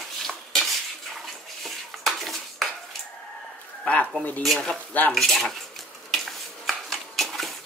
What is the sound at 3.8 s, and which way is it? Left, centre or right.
Speech, left.